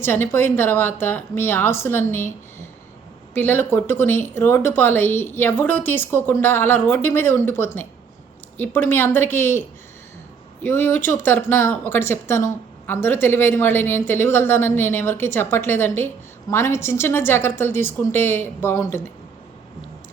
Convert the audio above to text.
చనిపోయిన తర్వాత మీ ఆస్తులన్నీ పిల్లలు కొట్టుకుని రోడ్డు పాలయ్యి ఎవడూ తీసుకోకుండా అలా రోడ్డు మీద ఉండిపోతున్నాయి. ఇప్పుడు మీ అందరికీ యూట్యూబ్ తరపున ఒకటి చెప్తాను. అందరూ తెలివైన వాళ్ళే, నేను తెలియగలదానని నేను ఎవరికీ చెప్పట్లేదండి. మనం చిన్న చిన్న జాగ్రత్తలు తీసుకుంటే బాగుంటుంది.